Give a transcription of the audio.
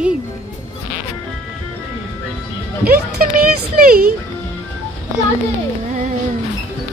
Is Timmy asleep? Daddy.